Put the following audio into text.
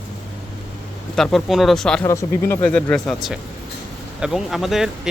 তারপর 1500, 1800 বিভিন্ন প্রাইসের ড্রেস আছে। এবং আমাদের।